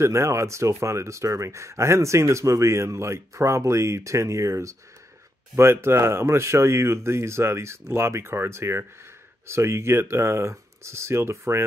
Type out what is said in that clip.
It now, I'd still find it disturbing. I hadn't seen this movie in like probably 10 years, but I'm going to show you these lobby cards here. So you get Cecile Defresne.